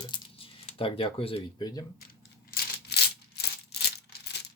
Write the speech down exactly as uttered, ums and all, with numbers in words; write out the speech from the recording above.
Так, дякую за відповіді.